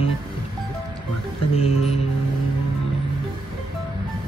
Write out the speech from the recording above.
またねー。